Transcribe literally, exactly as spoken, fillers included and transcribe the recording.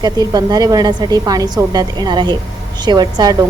तालुक्यातील बंधारे भरण्यासाठी पाणी सोडण्यात येणार आहे. शेवटचा डोंगर.